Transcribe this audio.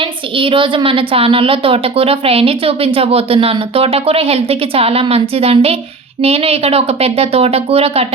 Friends, ఈరోజు మన ఛానల్లో తోటకూర ఫ్రైని చూపించబోతున్నాను. తోటకూర హెల్త్కి చాలా మంచిదండి. నేను ఇక్కడ ఒక పెద్ద తోటకూర కట్ట.